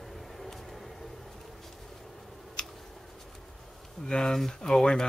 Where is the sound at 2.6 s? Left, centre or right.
Left.